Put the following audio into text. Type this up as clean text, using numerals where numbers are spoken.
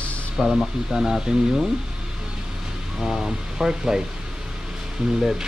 Para makita natin yung park light, yung LED.